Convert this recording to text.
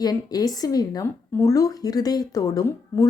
என் இயேசுவிடம் முழு இருதயத்தோடும் முழு.